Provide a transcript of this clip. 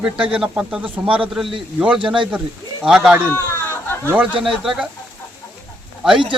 ಬಿಟ್ಟಾಗ ಏನಪ್ಪ ಅಂತಂದ್ರೆ ಸುಮಾರು ಅದರಲ್ಲಿ 7 ಜನ ಇದ್ದರು ರೀ. ಆ ಗಾಡಿಯಲ್ಲಿ 7 ಜನ ಇದ್ರಾಗ 5 ಜನ.